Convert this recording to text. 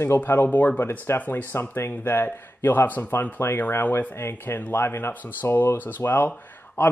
Single pedal board, but it's definitely something that you'll have some fun playing around with and can liven up some solos as well.